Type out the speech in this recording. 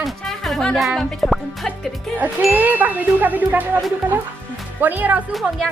ใช่ค่ะแล้วก็เราจะไปถอดแพมเพิร์สกันนะคะ โอเคไปดูกันไปดูกันเราไปดูกันแล้ว วันนี้เราซื้อห่วงยาง